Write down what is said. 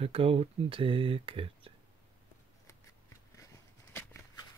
A golden ticket.